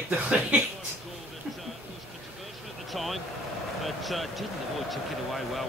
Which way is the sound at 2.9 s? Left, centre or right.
Centre.